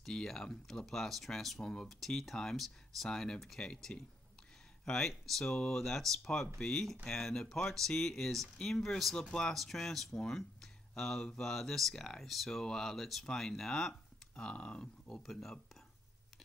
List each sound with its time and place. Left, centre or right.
0.0 s speech: centre
14.3 s speech: centre
15.0 s speech: centre